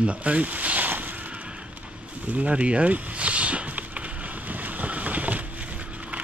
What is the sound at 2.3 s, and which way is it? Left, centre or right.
Walk, right.